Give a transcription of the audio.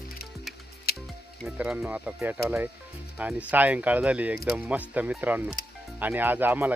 मित्रांनो, आता पेटवलाय आणि सायंकाळ झाली एकदम मस्त मित्रांनो. आणि आज आम्हाला.